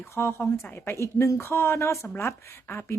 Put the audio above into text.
ข้อข้องใจ๋ไปอีกหนึ่งข้อเนาะ สำหรับปี้